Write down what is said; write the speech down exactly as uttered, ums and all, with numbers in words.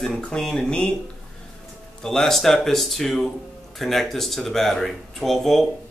And clean and neat. The last step is to connect this to the battery. twelve volt.